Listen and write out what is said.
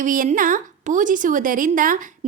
ದೇವಿಯನ್ನ ಪೂಜಿಸುವುದರಿಂದ.